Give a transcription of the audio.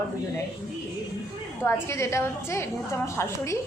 দুজনের। তো আজকে যেটা হচ্ছে, এটা হচ্ছে আমার শাশুড়ি।